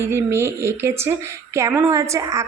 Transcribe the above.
দিদির মেয়ে এঁকেছে, কেমন হয়েছে।